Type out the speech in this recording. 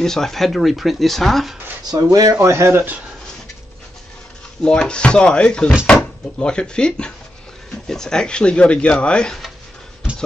This, I've had to reprint this half. So where I had it like so, because it looked like it fit, it's actually got to go. So